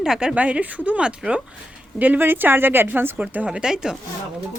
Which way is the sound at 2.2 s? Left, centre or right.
Right.